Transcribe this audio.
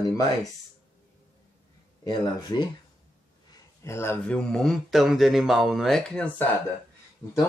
Animais? Ela vê? Ela vê um montão de animal, não é, criançada? Então,